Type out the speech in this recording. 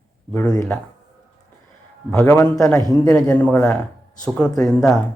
ಬಿಡುವುದಿಲ್ಲ. ಭಗವಂತನ ಹಿಂದಿನ ಜನ್ಮಗಳ ಸುಕೃತದಿಂದ.